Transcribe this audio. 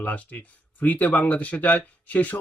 লাশটি ফ্রিতে বাংলাদেশে যায়। সেই।